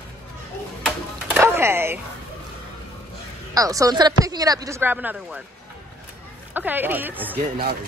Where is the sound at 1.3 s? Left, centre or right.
Centre.